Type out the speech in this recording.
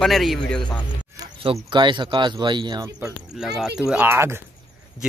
बने रहिए वीडियो के साथ। सो गाइस आकाश भाई यहाँ पर लगाते हुए आग।